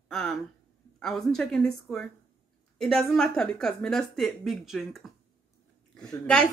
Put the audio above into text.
I wasn't checking the score. It doesn't matter because me just take big drink. Guys,